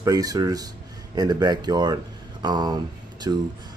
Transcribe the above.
Spacers in the backyard to